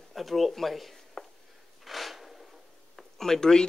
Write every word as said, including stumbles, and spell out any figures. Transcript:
I brought my my breed.